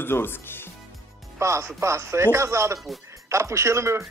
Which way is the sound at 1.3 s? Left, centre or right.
Right.